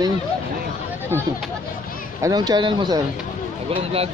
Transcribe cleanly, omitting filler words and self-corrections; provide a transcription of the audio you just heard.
Anong channel mo, sir? Agulong Vlog.